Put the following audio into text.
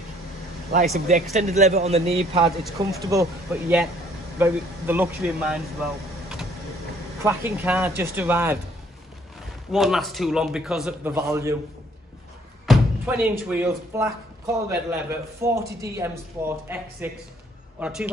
Like I said, with the extended leather on the knee pads, it's comfortable, but yet very the luxury in mind as well. Cracking car just arrived. Won't last too long because of the value. 20-inch wheels, black, coral red leather, 40D M Sport X6 on a